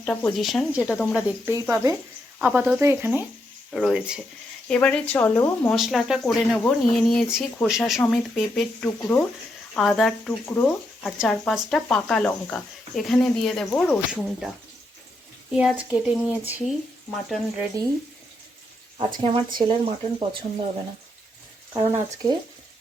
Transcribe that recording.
একটা পজিশন, যেটা তোমরা দেখতেই পাবে, আপাতত এখানে রয়েছে। এবারে চলো মশলাটা করে নেব। নিয়ে নিয়েছি খোসা সমেত পেঁপের টুকরো, আদার টুকরো আর 4-5টা পাকা লঙ্কা। এখানে দিয়ে দেব রসুনটা। পেঁয়াজ কেটে নিয়েছি, মাটন রেডি। আজকে আমার ছেলের মাটন পছন্দ হবে না, কারণ আজকে